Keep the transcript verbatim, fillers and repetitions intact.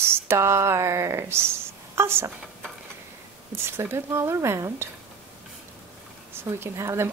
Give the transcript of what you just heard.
Stars. Awesome. Let's flip them all around so we can have them.